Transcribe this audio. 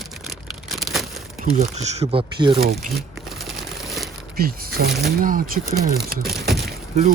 Tu jakieś chyba pierogi. Pizza, no ja cię kręcę.